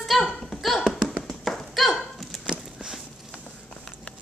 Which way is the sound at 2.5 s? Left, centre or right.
Centre.